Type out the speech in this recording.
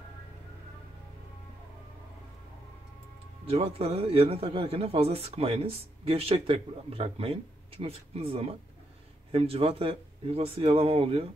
Cıvataları yerine takarken de fazla sıkmayınız. Gevşek de bırakmayın. Çünkü sıktığınız zaman hem cıvata yuvası yalama oluyor.